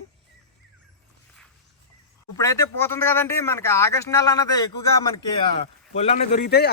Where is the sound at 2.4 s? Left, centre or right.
Centre.